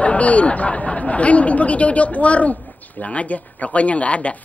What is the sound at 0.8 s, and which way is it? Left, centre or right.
Speech, left.